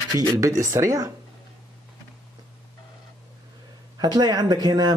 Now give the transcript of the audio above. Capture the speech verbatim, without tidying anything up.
في البدء السريع. هتلاقي عندك هنا.